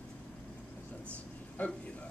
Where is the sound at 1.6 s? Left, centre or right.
Left.